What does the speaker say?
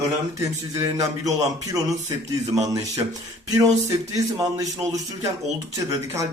Önemli temsilcilerinden biri olan Pyrrhon'un septizm anlayışı. Pyrrhon septizm anlayışını oluştururken oldukça radikal.